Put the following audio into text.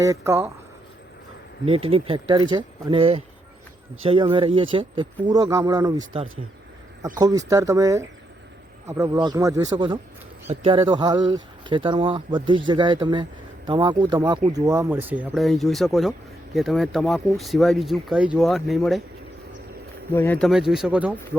એક નેટની ફેક્ટરી છે અને જે અમે રહીએ છીએ તે પૂરો ગામડાનો વિસ્તાર છે. આખો વિસ્તાર તમે આપણા બ્લોગમાં જોઈ શકો છો. અત્યારે તો હાલ ખેતરમાં બધી જ જગ્યાએ તમને તમાકુ તમાકુ જોવા મળશે. આપણે અહીં જોઈ શકો છો કે તમે તમાકુ સિવાય બીજું કંઈ જોવા નહીં મળે. તો અહીંયા તમે જોઈ શકો છો.